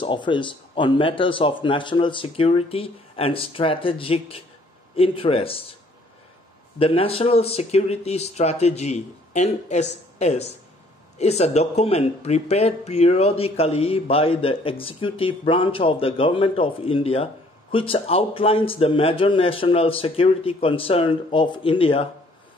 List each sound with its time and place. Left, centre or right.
0.0 s speech: centre
6.8 s speech: left